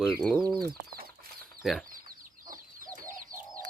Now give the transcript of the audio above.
บิกโอ้ย เนี่ย